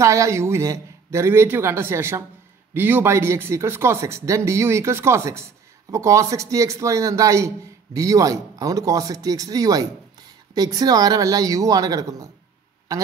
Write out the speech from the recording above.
ആയ യുവിനെ ഡെറിവേറ്റീവ് കണ്ട ശേഷം du by dx equals cos x, then du equals cos x. അപ്പോൾ cos X D X എന്ന് പറയുന്നത് എന്തായി? ഡി യു ആയി. അതുകൊണ്ട് cos x dx du ആയി. അപ്പോൾ എക്സിന് പകരമെല്ലാം യു ആണ് കിടക്കുന്നത്.